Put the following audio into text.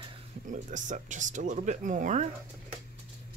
Move this up just a little bit more.